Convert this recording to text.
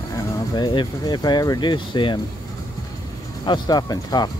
But if I ever do see him, I'll stop and talk